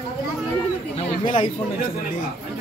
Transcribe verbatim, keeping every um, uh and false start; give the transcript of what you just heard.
நான் உண்மையில ஐபோன் வச்சிருந்தேன்.